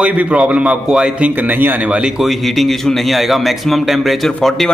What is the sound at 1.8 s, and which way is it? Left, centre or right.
Speech, right.